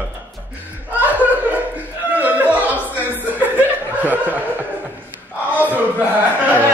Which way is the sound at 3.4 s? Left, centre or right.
Right.